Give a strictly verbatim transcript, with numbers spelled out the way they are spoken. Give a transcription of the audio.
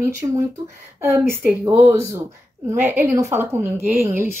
Muito uh, misterioso, não é? Ele não fala com ninguém, ele